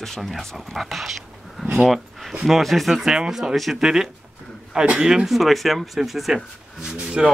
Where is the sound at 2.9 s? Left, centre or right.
Centre.